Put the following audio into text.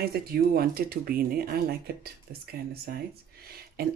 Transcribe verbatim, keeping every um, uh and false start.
That you want it to be, ne? I like it this kind of size. And